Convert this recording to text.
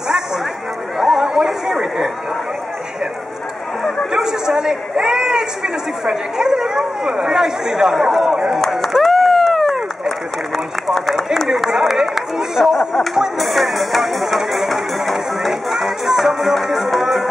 Backwards. All right, what is here again? Lucius Sally, it's Fiddlestick Frederick. Hello. Nicely done. So when the To summon up this word.